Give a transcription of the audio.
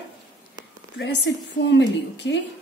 Press it firmly, okay?